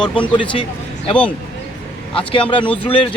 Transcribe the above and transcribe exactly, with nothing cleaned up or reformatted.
অর্পণ করেছি এবং আজকে আমরা নজরুলের।